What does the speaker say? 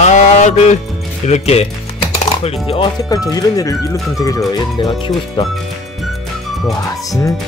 다들 이렇게 퀄리티. 색깔 저 이런 애를 이런 좀 되게 좋아요. 얘는 내가 키우고 싶다. 와, 진짜.